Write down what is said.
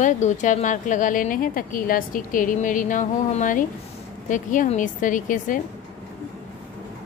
2-4 mark लगा लेने हैं ताकि इलास्टिक टेढ़ी मेढ़ी ना हो हमारी। देखिए हम इस तरीके से।